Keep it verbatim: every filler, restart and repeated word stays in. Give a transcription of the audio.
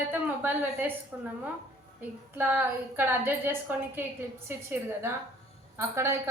అయితే మొబైల్ పెట్టేసుకున్నాము. ఇట్లా ఇక్కడ అడ్జస్ట్ చేసుకోనికి క్లిప్స్ ఇచ్చిర్రు కదా అక్కడ.